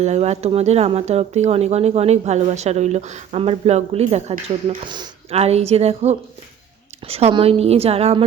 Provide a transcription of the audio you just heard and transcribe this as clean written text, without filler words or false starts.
লাগবে। আর তোমাদের আমার তরফ থেকে অনেক অনেক অনেক ভালোবাসা রইল আমার ব্লগগুলি দেখার জন্য। আর এই যে দেখো, সময় নিয়ে যারা আমার।